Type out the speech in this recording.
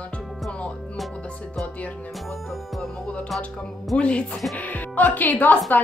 Znači, bukvalno mogu da se dodirnem, what the fuck, mogu da čačkam bubuljice. Ok, dosta.